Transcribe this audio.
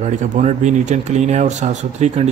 गाड़ी का बोनट भी neat and clean है और साफ सुथरी कंडीशन।